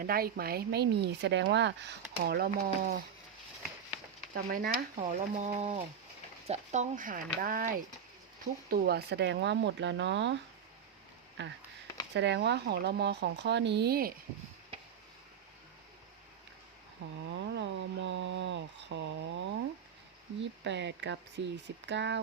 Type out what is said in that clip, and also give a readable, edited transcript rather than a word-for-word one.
ได้อีกไหม ไม่มีแสดงว่าหอรม จำไว้นะหอรม จะต้องหารได้ ทุกตัวแสดงว่าหมดแล้วเนาะ อ่ะแสดงว่าหอรมอของข้อนี้ หอรมอของ28กับ49